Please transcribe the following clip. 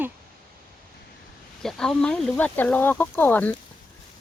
จะเอาไหมหรือว่าจะรอเขาก่อน